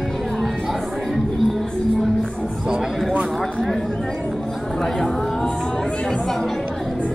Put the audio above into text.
So you want oxygen?